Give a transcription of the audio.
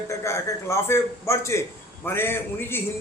টাকা এক এক লাফে বাড়ছে। মানে উনি যে হিন্দু।